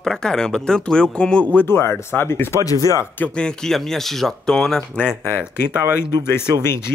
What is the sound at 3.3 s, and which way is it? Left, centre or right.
Speech, centre.